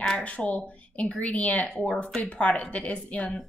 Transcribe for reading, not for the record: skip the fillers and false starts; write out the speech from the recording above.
Actual ingredient or food product that is in